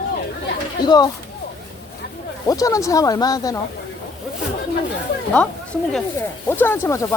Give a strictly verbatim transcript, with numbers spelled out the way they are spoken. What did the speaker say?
이거 오천 원치 하면 얼마나 되노? 어? 스무 개. 오천 원치만 줘봐.